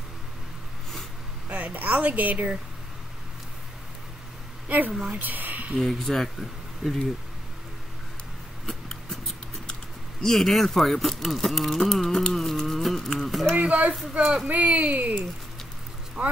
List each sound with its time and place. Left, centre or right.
1.5 s speech: right
4.6 s a woman's voice: right
5.8 s speech: centre
8.6 s a sound: centre
10.2 s speech: centre
12.5 s a sound: centre
13.6 s speech: right
14.2 s speech: centre
14.5 s speech: right